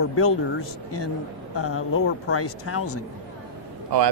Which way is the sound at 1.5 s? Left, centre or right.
Left.